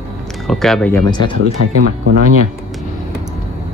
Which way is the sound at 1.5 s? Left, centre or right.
Right.